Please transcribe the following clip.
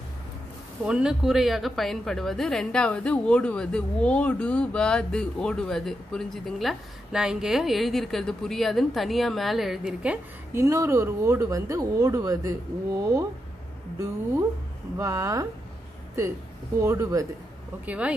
ஒன்று கூரையாக பயன்படுவது, ரெண்டாவது ஓடுவது, ஓடுவது, ஓடுவது. புரிஞ்சுதுங்களா? நான் இங்கே எழுதியிருக்கிறது புரியாதுன்னு தனியாக மேலே எழுதியிருக்கேன். இன்னொரு ஒரு ஓடு வந்து ஓடுவது, ஓ டு வ து, ஓடுவது. ஓகேவா?